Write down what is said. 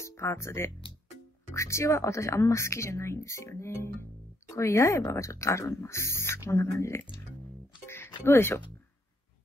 パーツで。口は私あんま好きじゃないんですよね。これ刃がちょっとあるんです。こんな感じで。どうでしょう？